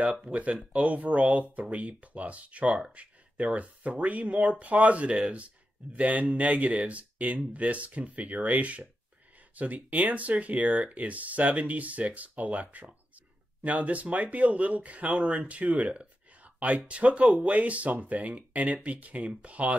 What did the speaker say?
Up with an overall 3+ charge. There are 3 more positives than negatives in this configuration. So the answer here is 76 electrons. Now, this might be a little counterintuitive. I took away something and it became positive.